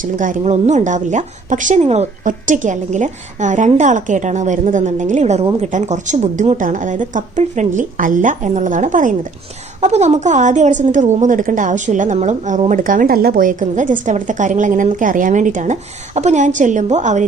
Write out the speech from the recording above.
കാര്യങ്ങളൊന്നും ഉണ്ടാവില്ല. പക്ഷേ നിങ്ങൾ ഒറ്റയ്ക്ക് അല്ലെങ്കിൽ രണ്ടാളൊക്കെ ആയിട്ടാണ് വരുന്നതെന്നുണ്ടെങ്കിൽ ഇവിടെ റൂം കിട്ടാൻ കുറച്ച് ബുദ്ധിമുട്ടാണ്. അതായത് കപ്പിൾ ഫ്രണ്ട്ലി അല്ല എന്നുള്ളതാണ് പറയുന്നത്. അപ്പോൾ നമുക്ക് ആദ്യം അവിടെ ചെന്നിട്ട് റൂമൊന്നും എടുക്കേണ്ട ആവശ്യമില്ല. നമ്മളും റൂം എടുക്കാൻ വേണ്ടിയല്ല പോയേക്കുന്നത്, ജസ്റ്റ് അവിടുത്തെ കാര്യങ്ങൾ എങ്ങനെയെന്നൊക്കെ അറിയാൻ വേണ്ടിയിട്ടാണ്. അപ്പോൾ ഞാൻ ചെല്ലുമ്പോൾ അവർ